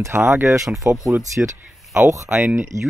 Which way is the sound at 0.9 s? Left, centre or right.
Right.